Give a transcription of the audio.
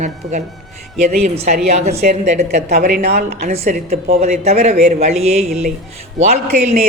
நட்புகள். எதையும் சரியாக சேர்ந்தெடுக்க தவறினால் அனுசரித்து போவதை தவிர வேறு வழியே இல்லை. வாழ்க்கையில் நீ.